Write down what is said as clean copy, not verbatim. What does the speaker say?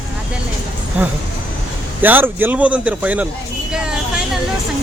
ಅದೆಲ್ಲ ಇಲ್ಲ. ಯಾರು ಗೆಲ್ಬೋದಂತೀರ ಫೈನಲ್? ಈಗ ಫೈನಲ್ಲು.